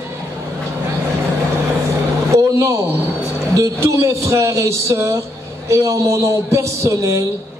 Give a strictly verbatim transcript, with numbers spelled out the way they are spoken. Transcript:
Au nom de tous mes frères et sœurs et en mon nom personnel,